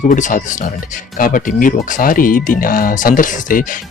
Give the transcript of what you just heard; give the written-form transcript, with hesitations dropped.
సాధిస్తున్నారండి. కాబట్టి మీరు ఒకసారి దీన్ని సందర్శిస్తే.